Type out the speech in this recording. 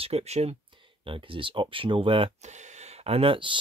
Description, because it's optional there. And that's